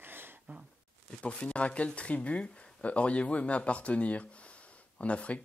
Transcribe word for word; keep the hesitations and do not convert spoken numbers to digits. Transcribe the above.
Voilà. Et pour finir, à quelle tribu euh, auriez-vous aimé appartenir? En Afrique?